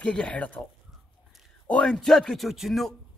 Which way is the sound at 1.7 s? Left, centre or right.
Centre.